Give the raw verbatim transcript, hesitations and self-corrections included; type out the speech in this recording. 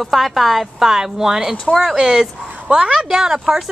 Five five five one, and Toro is, well, I have down a Parsons.